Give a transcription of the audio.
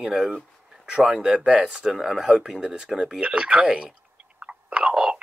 trying their best and hoping that it's going to be okay.